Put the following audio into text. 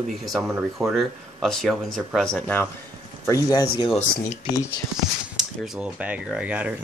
Because I'm going to record her while she opens her present. Now, for you guys to get a little sneak peek, here's a little bagger I got her.